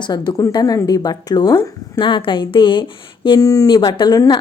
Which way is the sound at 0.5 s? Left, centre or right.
Left.